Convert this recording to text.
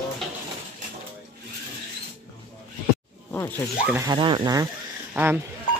Right, so just going to head out now.